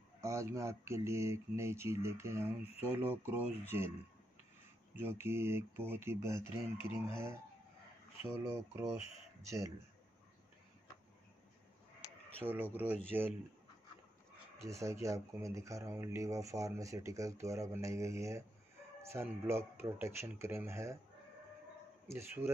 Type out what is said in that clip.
आज मैं आपके लिए एक नई चीज़ लेके आया हूँ, solo cross jail, जो कि एक बहुत ही बेहतरीन क्रीम है। Solo cross jail जैसा कि आपको मैं दिखा रहा हूँ, लीवा फार्मास्यूटिकल्स द्वारा बनाई गई है। Sun block protection cream है। ये सूरज।